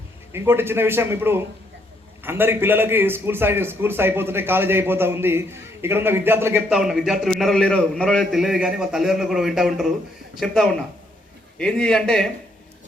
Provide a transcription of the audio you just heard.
ఇంకోటి చిన్న విషయం, ఇప్పుడు అందరికి పిల్లలకి స్కూల్స్ అయిపోతున్నాయి, కాలేజ్ అయిపోతూ ఉంది. ఇక్కడ ఉన్న విద్యార్థులకు చెప్తా ఉన్నా, విద్యార్థులు విన్నారో లేరో తెలియదు కానీ వాళ్ళ తల్లిదండ్రులు కూడా వింటూ ఉంటారు. చెప్తా ఉన్నా ఏంది అంటే,